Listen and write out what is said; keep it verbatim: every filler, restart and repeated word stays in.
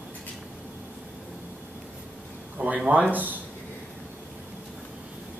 Going once?